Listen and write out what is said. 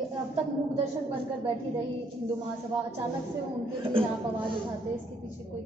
अब तक मूक दर्शक बनकर बैठी रही हिंदू महासभा, अचानक से उनके लिए आप आवाज़ उठाते हैं, इसके पीछे कोई?